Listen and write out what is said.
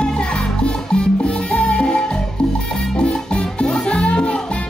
¡Gózalo!